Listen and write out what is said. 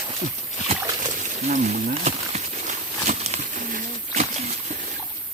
นำมึงนะ